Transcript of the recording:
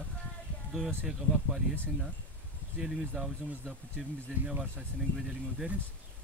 Doyasıya kabak var yesinler. Biz elimizde, avucumuzda, cebimizde ne varsa senin bedelini öderiz.